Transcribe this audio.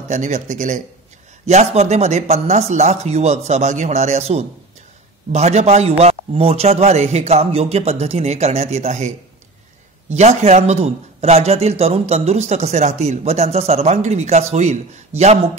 त्यांनी व्यक्त केले. या स्पर्धेमध्ये 50 लाख युवक सहभागी होणारे असून भाजपा युवा मोर्चाद्वारे हे काम योग्य पद्धतीने करण्यात येत आहे. या खेळांमधून राज्यातील तरुण तंदुरुस्त कसे राहतील व त्यांचा सर्वांगीण विकास होईल या मुख्य.